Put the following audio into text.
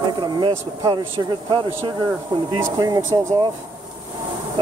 Making a mess with powdered sugar. The powdered sugar, when the bees clean themselves off,